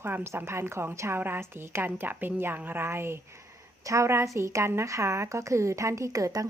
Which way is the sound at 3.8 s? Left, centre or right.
Right.